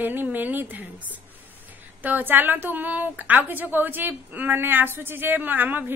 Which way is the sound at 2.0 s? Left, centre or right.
Right.